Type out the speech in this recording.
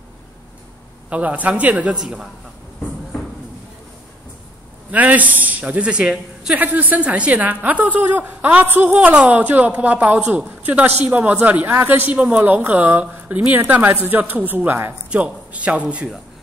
好不好？常见的就几个嘛。啊，那就这些，所以它就是生产线啊。然后到最后就啊出货喽，就泡泡包住，就到细胞膜这里啊，跟细胞膜融合，里面的蛋白质就吐出来，就消出去了。